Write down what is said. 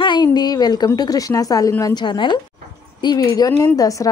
Hi అండి, welcome to Krishna all in one channel. ఈ video నేను దసరా